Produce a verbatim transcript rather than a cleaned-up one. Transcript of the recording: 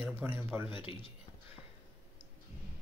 Poniamo polverigi.